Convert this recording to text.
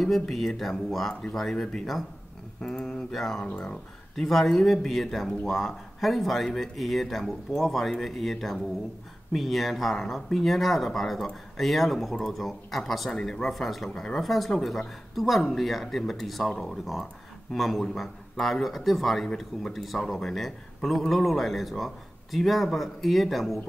B ရဲ့တန်ဖိုးကဒီ variable b နော်ဟွန်းပြအောင်လို့ရလို့ဒီ variable b ရဲ့တန်ဖိုးက အဲ့ဒီ variable a ရဲ့တန်ဖိုးအပေါ်က variable a ရဲ့တန်ဖိုးကိုမှီငြမ်းထားတာနော်။မှီငြမ်းထားတာဆိုဘာလဲဆိုတော့အရင်ကလိုမဟုတ်တော့ကျွန်တော် ampersand လေးနဲ့ reference လုပ်ထားတယ်။ Reference လုပ်တယ်ဆိုတာသူ့ဘာလူလေးကအစ်စ်မတည်ဆောက်တော့ဘူး။ဒီကောင်က memory မှာလာပြီးတော့အစ်စ် variable တခုမတည်ဆောက်တော့ဘဲနဲ့ဘလို့အလုပ်လုပ်လိုက်လဲဆိုတော့ဒီဘက်က a ရဲ့တန်ဖိုး။